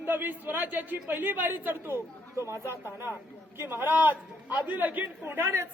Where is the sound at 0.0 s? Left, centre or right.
Right.